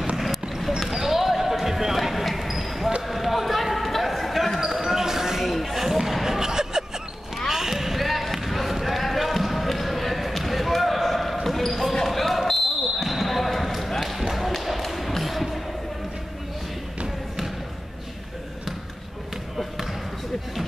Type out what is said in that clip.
Nice.